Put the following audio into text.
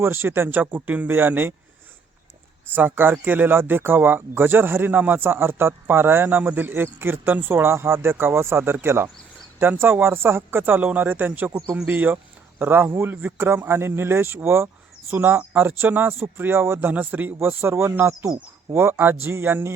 वर्षी त्यांच्या कुटुंबियाने साकार केलेला देखावा गजर हरिनामाचा अर्थात पारायणामधील एक कीर्तन सोहळा हा देखावा सादर केला. त्यांचा वारसा हक्क चालवणारे त्यांचे कुटुंबीय राहुल, विक्रम आणि निलेश व सुना अर्चना, सुप्रिया व धनश्री व सर्व नातू व आजी यांनी.